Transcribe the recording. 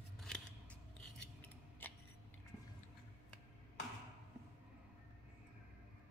(no speech)